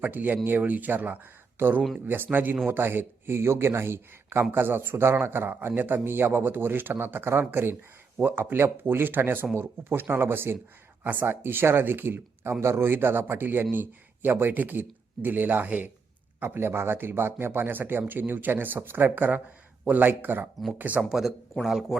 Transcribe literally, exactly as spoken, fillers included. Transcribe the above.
पाटील यांनी यावेळी विचारला. तरुण व्यसनाधीन होत आहेत, हे योग्य नाही. कामकाजात सुधारणा करा, अन्यथा मी याबाबत वरिष्ठांना तक्रार करेन व आपल्या पोलीस ठाण्यासमोर उपोषणाला बसेन, असा इशारा देखील आमदार रोहितदादा पाटील यांनी या बैठकीत दिलेला आहे. आपल्या भागातील बातम्या पाहण्यासाठी आमचे news channel subscribe करा व लाईक करा. मुख्य संपादक कुणाल कोट.